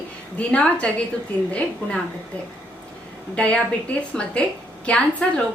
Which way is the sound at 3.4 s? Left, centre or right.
Centre.